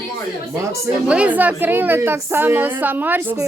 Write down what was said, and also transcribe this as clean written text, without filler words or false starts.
Ви закрили так само Самарську.